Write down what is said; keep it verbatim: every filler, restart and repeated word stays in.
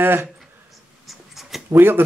Uh, wheel, the